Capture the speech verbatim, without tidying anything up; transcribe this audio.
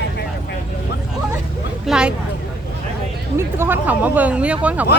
หลาย มีแต่คนเขามาเบิงมีแต่คนเขามา